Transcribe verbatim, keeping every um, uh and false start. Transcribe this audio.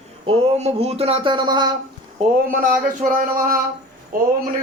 ওম ভূতনাথায় নমঃ। ওম নাগেশ্বরায় নমঃ। ওম।